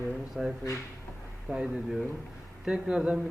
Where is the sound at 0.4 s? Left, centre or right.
Centre.